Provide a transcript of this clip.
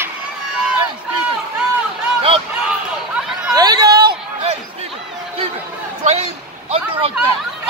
Hey, Steven. Yep. There you go. Hey, Steven. Steven. Trade underhook that.